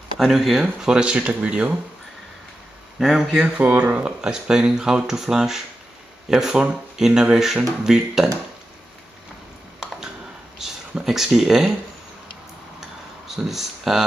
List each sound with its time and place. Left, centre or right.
0.2 s speech: centre
0.7 s speech: centre
3.0 s speech: centre
3.5 s speech: right
4.0 s speech: centre
11.1 s speech: centre
13.5 s speech: centre